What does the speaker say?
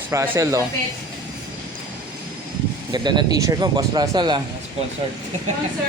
Russell, oh. Ganda ng t-shirt mo, Boss Russell, ah. Sponsored. Sponsor.